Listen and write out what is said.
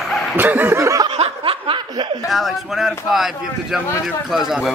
Alex, 1 out of 5. You have to jump in with your clothes on.